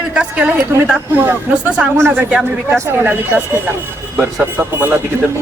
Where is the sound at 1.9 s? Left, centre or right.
Right.